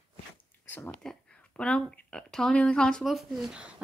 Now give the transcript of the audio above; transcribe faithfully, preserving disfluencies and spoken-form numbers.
Something like that. But um, tell me in the comments below if this is.